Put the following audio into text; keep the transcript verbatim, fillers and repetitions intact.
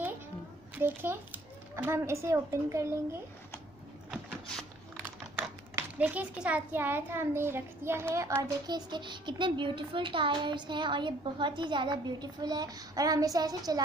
देखें, अब हम इसे ओपन कर लेंगे। देखिए इसके साथ ये आया था, हमने ये रख दिया है। और देखिए इसके कितने ब्यूटीफुल टायर्स हैं और ये बहुत ही ज़्यादा ब्यूटीफुल है और हम इसे ऐसे चला।